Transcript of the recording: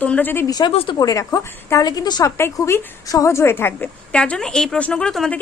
তোমরা যদি বিষয়বস্তু পড়ে রাখো তাহলে কিন্তু সবটাই খুবই সহজ হয়ে থাকবে। তার জন্য এই প্রশ্নগুলো তোমাদেরকে।